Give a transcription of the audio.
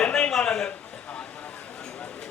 சென்னை மாநகர்.